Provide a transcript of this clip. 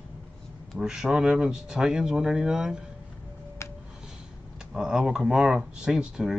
Rashaan Evans, Titans, 199. Alvin Kamara, Saints, 299.